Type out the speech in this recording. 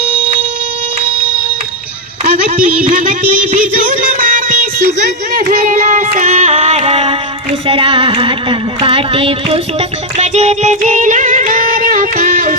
अवती भवती भिजून माती सुगंध भरला सारा. विसरा आता पाटी पुस्तक मजेत झेला गारा. पाऊस.